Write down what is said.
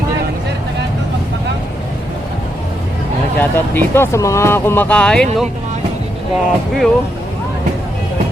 Ayan, shoutout dito sa mga kumakain, no. Grabe, oh.